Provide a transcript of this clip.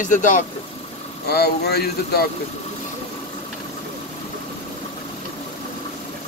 Is the doctor. All right, we're gonna use the doctor.